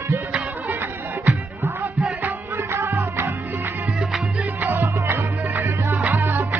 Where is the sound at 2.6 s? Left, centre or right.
Right.